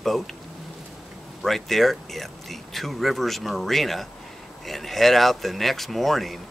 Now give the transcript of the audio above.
Boat right there at the Two Rivers Marina and head out the next morning.